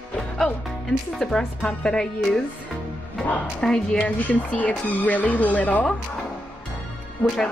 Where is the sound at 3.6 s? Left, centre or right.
Centre.